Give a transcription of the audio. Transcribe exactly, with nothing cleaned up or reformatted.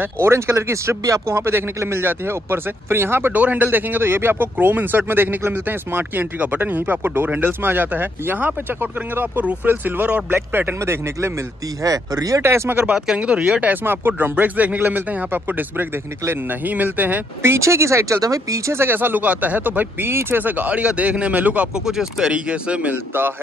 है। Orange colour की strip भी आपको वहाँ पे देखने के लिए मिल जाती है ऊपर से। फिर यहाँ पे डोर हैंडल देखेंगे तो ये भी आपको क्रोम इंसर्ट में देखने के लिए मिलते हैं। स्मार्ट की एंट्री का बटन यहीं पे आपको डोर हैंडल्स में आ जाता है। यहाँ पे चेकआउट करेंगे तो आपको roof rail silver और ब्लैक पैटर्न में देखने के लिए मिलती है। रियर टायर्स में अगर बात करेंगे तो रियर टायर्स में आपको ड्रम ब्रेक्स देखने के लिए मिलते हैं। यहाँ पे आपको डिस्क ब्रेक देखने के लिए नहीं मिलते हैं। पीछे की साइड चलते हैं भाई, पीछे से कैसा लुक आता है तो भाई पीछे से गाड़ी का देखने में लुक आपको कुछ इस तरीके से मिलता है।